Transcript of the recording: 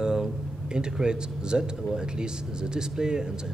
Integrates that, or at least the display and the